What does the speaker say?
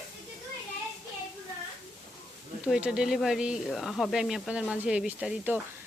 তো এটা ডেলিভারি হবে, আমি আপনাদের মাঝে বিস্তারিত।